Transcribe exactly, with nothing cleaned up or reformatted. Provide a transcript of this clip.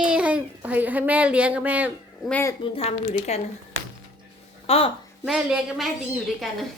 ให้ให้ให้แม่เลี้ยงกับแม่แม่บุญธรรมอยู่ด้วยกันนะ อ๋อแม่เลี้ยงกับแม่จริงอยู่ด้วยกันนะ